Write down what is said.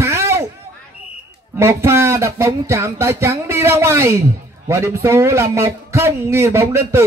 Thảo. Một pha đập bóng chạm tay trắng đi ra ngoài và điểm số là 1-0, nghiêng bóng đến từ.